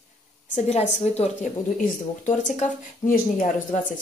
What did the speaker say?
Собирать свой торт я буду из двух тортиков. Нижний ярус 20.